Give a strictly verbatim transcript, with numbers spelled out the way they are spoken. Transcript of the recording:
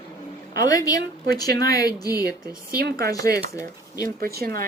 Але він починає діяти. Сімка жезлів. Він починає.